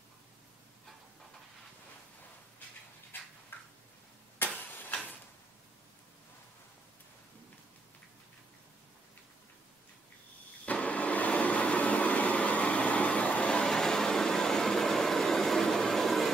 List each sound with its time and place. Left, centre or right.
3.5 s a sound: left
4.4 s vehicle: left
10.6 s vacuum cleaner: centre